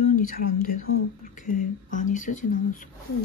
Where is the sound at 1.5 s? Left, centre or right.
Left.